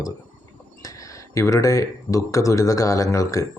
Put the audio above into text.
ഇവരുടെ ദുഃഖദുരിത കാലങ്ങൾക്ക്.